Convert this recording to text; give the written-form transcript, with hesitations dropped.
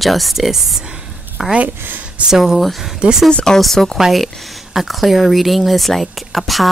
Justice. All right, so this is also quite a clear reading. It's like a